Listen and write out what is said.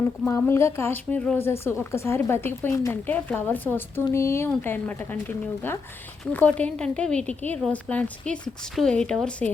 మనకు మామూలుగా కాశ్మీర్ రోజెస్ ఒక్కసారి బతికిపోయిందంటే ఫ్లవర్స్ వస్తూనే ఉంటాయన్నమాట కంటిన్యూగా. ఇంకోటి ఏంటంటే వీటికి రోజ్ ప్లాంట్స్కి 6 to 8 hours.